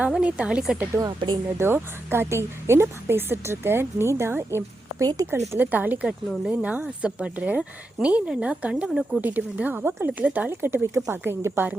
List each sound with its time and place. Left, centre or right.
0.1 s speech: centre
0.9 s speech: right
1.5 s a woman's voice: right
4.9 s speech: right
5.2 s a woman's voice: right
5.7 s speech: right
8.7 s speech: centre
9.2 s speech: right
10.5 s a woman's voice: right